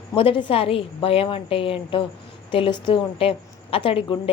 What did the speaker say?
మొదటిసారి భయం అంటే ఏంటో తెలుస్తూ ఉంటే అతడి గుండె.